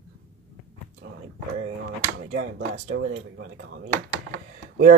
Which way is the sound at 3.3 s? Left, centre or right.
Right.